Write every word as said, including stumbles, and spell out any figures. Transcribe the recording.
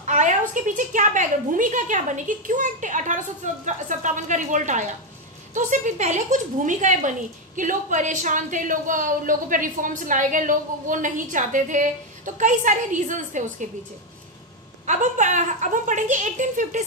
आया, उसके पीछे क्या बैक भूमिका क्या बनी कि क्यों अठारह सौ सत्तावन का रिवोल्ट आया। तो उससे पहले कुछ भूमिकाएं बनी कि लोग परेशान थे, लोग लोगों पे रिफॉर्म्स लाए गए, लोग वो नहीं चाहते थे, तो कई सारे रीजंस थे उसके पीछे। अब हम अब हम पढ़ेंगे अठारह सौ।